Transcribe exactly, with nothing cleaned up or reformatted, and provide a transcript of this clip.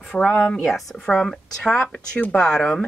From, yes, from top to bottom.